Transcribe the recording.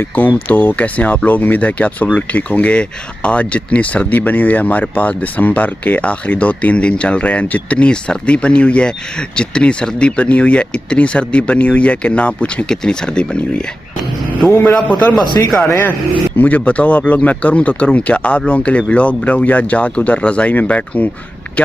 वालेकुम। तो कैसे हैं आप लोग? उम्मीद है कि आप सब लोग ठीक होंगे। आज जितनी सर्दी बनी हुई है हमारे पास, दिसंबर के आखिरी 2-3 दिन चल रहे हैं, जितनी सर्दी बनी हुई है, जितनी सर्दी बनी हुई है, इतनी सर्दी बनी हुई है कि ना पूछें कितनी सर्दी बनी हुई है। तू मेरा पुत्र मस्ती कर रहे हैं। मुझे बताओ आप लोग, मैं करूं तो करूं क्या? आप लोगों के लिए व्लॉग बनाऊं या जाके उधर रज़ाई में बैठूं? क्या?